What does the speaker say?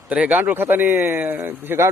तर हे गांडूळ खताने हे गांडूळ.